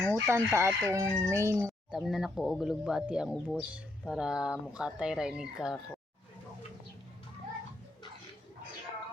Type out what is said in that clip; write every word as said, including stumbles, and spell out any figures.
Ngutan ta atong main tamnan nako og alugbati ang ubos para mukatay ra inig ka.